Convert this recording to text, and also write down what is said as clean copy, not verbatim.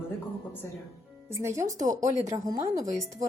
Великого Кобзаря. Знайомство Олі Драгоманової з творами.